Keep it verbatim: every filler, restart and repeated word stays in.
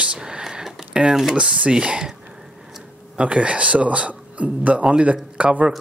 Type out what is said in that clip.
And let's see. Okay, so the only the cover.